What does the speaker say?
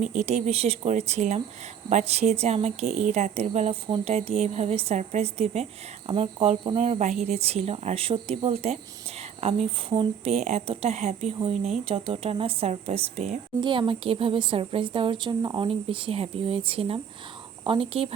আমি এটাই বিশ্বাস করেছিলাম, বাট সে যে আমাকে এই রাতের বেলা ফোনটা দিয়ে এভাবে সারপ্রাইজ দিবে আমার কল্পনার বাহিরে ছিল। আর সত্যি বলতে আমি ফোন পেয়ে এতটা হ্যাপি হই নাই যতটা না সারপ্রাইজ পেয়ে। দিয়ে আমাকে এভাবে সারপ্রাইজ দেওয়ার জন্য অনেক বেশি হ্যাপি হয়েছিলাম। অনেকেই।